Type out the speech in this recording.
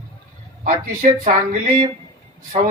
अतिशय चांगली.